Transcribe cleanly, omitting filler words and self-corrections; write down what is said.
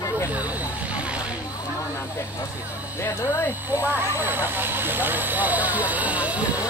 แล่นเลย